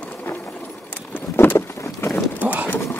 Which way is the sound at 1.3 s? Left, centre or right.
Left.